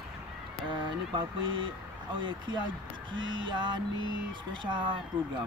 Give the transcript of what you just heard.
Nípa pé ó yẹ kí a ní special program.